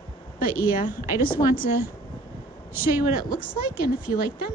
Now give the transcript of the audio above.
But yeah, I just want to show you what it looks like, and if you like them,